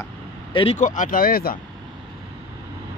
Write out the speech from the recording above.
Eriko ataweza?